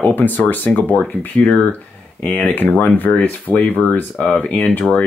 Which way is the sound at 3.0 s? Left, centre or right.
Left.